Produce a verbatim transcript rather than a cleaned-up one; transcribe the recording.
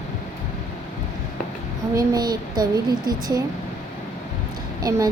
હવે મેં એક તવી લીધી છે, એમાં.